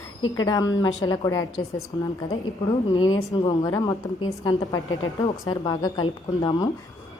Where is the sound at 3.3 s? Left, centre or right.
Centre.